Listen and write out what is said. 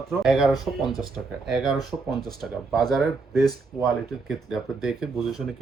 1150 টাকা, 1150 টাকা। বাজারের বেস্ট কোয়ালিটির কেতলি, আপনি দেখে বুঝে শুনে।